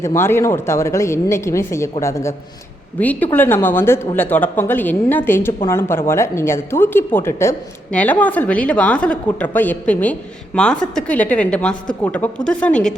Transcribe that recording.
இது மாதிரியான ஒரு தவறுகளை என்றைக்குமே செய்யக்கூடாதுங்க. வீட்டுக்குள்ளே நம்ம வந்து உள்ள தொடப்பங்கள் என்ன தேஞ்சு போனாலும் பரவாயில்ல, நீங்கள் அதை தூக்கி போட்டுட்டு நிலவாசல் வெளியில் வாசலை கூட்டுறப்ப எப்பயுமே மாதத்துக்கு இல்லாட்டி 2 மாதத்துக்கு கூட்டுறப்ப புதுசாக நீங்கள்.